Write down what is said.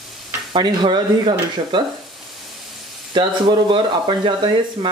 आणि हळदही घालू शकतात. त्याचबरोबर आपण जे आता हे